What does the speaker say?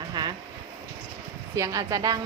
นะคะ เสียงอาจจะดัง